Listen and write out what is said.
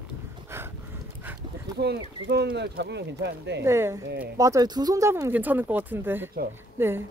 두 손을 잡으면 괜찮은데. 네. 네. 맞아요. 두 손 잡으면 괜찮을 것 같은데. 그렇죠. 네.